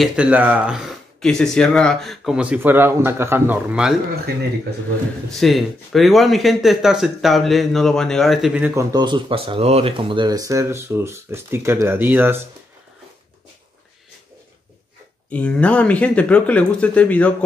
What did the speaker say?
Esta es la que se cierra como si fuera una caja normal. Caja genérica, se puede decir. Sí, pero igual, mi gente, está aceptable, no lo voy a negar. Este viene con todos sus pasadores, como debe ser, sus stickers de Adidas. Y nada, mi gente, espero que les guste este video.